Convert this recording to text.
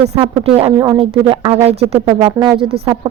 সাপোর্টে আমি অনেক দূরে আগায় যেতে পারবো। আপনারা যদি সাপোর্ট